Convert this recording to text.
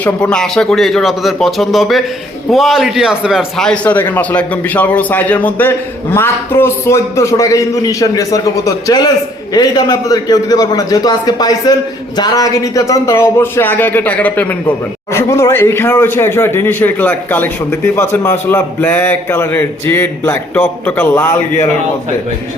সম্পূর্ণ। আশা করি এই জন্য আপনাদের পছন্দ হবে। কোয়ালিটি আছে ভাই, আর সাইজটা দেখেন মাশাআল্লাহ, একদম বিশাল বড় সাইজের মধ্যে মাত্র 1400 টাকা ইন্দোনেশিয়ান রেসার কবুতর। চ্যালেঞ্জ, এই দামে আপনাদের কেউ দিতে পারবে না। যেহেতু আজকে পাইছেন, যারা আগে নিতে চান তারা অবশ্যই আগে আগে টাকাটা পেমেন্ট করবেন। দর্শক বন্ধুরা, এইখানে রয়েছে একজোড়া ডেনিশের কালেকশন, দেখতেই পাচ্ছেন মাশাআল্লাহ, ব্ল্যাক কালারের জেড ব্ল্যাক টকটকা লাল গিয়ারের মধ্যে।